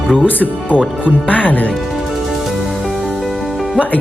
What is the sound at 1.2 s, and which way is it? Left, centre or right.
Speech, left.